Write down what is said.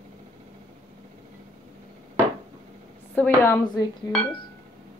Sıvı yağımızı ekliyoruz.